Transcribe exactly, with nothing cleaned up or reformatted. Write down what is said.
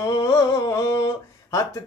हथ।